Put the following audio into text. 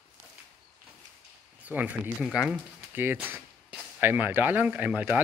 So, und von diesem Gang geht's einmal da lang, einmal da